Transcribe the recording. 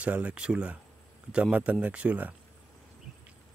Leksula, Kecamatan Leksula.